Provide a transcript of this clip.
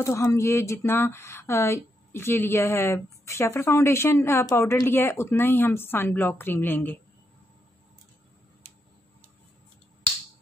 तो हम ये जितना ये लिया है Schaefer foundation powder लिया है, उतना ही हम sun block cream लेंगे।